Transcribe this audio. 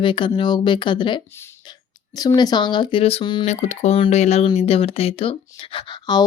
ಬೇಕಂದರೆ ಹೋಗ್ಬೇಕಾದ್ರೆ ಸುಮ್ಮನೆ ಸಾಂಗ್ ಹಾಕಿದ್ರು, ಸುಮ್ಮನೆ ಕುತ್ಕೊಂಡು ಎಲ್ಲರಿಗೂ ನಿದ್ದೆ ಬರ್ತಾಯಿತ್ತು.